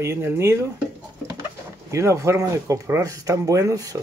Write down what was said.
Ahí en el nido. Y una forma de comprobar si están buenos.